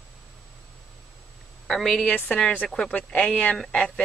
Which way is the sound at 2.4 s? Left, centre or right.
Left.